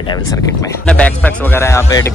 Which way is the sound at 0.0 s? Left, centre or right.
Centre.